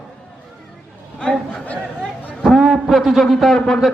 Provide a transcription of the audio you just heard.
প্রতিযোগিতার পর্যায়ে।